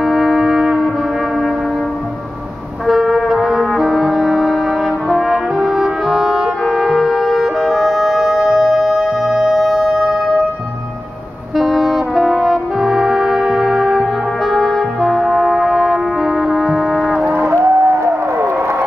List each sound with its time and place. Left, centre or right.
0.0 s wind instrument: centre
2.9 s brass instrument: centre
6.6 s music: centre
11.5 s brass instrument: centre
17.3 s music: right
17.6 s a sound: right